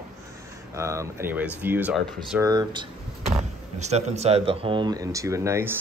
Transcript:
Anyways, views are preserved. You step inside the home into a nice